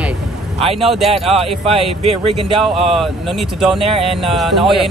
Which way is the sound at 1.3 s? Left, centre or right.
Centre.